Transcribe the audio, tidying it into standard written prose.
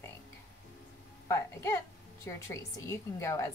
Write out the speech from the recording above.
think. But again, it's your tree, so you can go as